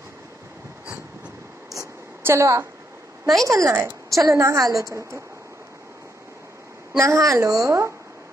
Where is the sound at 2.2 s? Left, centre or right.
Right.